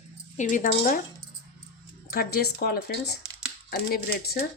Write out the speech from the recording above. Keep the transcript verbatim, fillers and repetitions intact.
ఈ విధంగా కట్ చేసుకోవాలి ఫ్రెండ్స్ అన్ని బ్రెడ్స్.